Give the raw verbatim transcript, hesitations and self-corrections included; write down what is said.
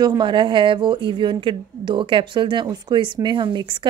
जो हमारा है वो ईवियन के दो कैप्सूल्स हैं, उसको इसमें हम मिक्स कर।